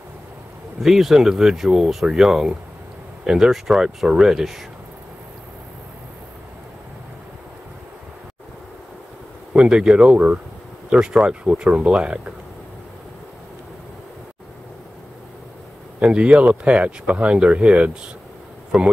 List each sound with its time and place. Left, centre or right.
0.8 s speech: centre
9.5 s speech: centre
16.0 s speech: centre
18.7 s speech: centre